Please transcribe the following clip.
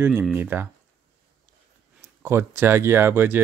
입니다. 곧 자기 아버지의